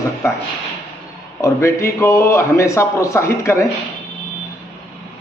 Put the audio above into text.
सकता है। और बेटी को हमेशा प्रोत्साहित करें।